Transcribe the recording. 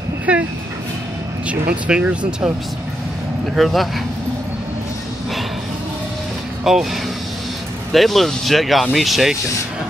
Okay. She wants fingers and toes. You heard that? Oh, they legit got me shaking.